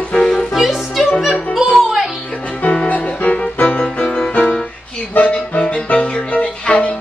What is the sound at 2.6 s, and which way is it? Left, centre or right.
Music, left.